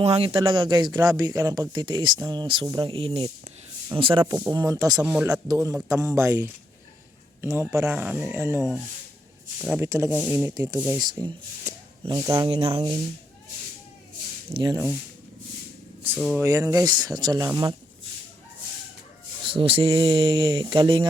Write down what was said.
Hangin talaga, guys, grabe ka ng pagtitiis ng sobrang init. Ang sarap po pumunta sa mall at doon magtambay. No, para ano, grabe talagang init dito, guys. Eh. Ng kahangin-hangin. Yan oh. So, ayan guys, at salamat. So si Kalinga.